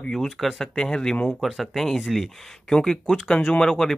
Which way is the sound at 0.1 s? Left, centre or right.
Centre.